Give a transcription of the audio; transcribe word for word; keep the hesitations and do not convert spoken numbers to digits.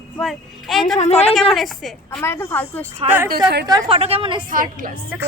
বল, এই তোর ফটো কেমন এসছে? আমার একদম ফালতু এসছে। তোর- তোর- তোর ফটো কেমন এসছে? Third class.